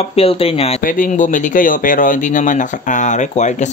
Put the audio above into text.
Filter niya, pwedeng bumili kayo pero hindi naman required kasi.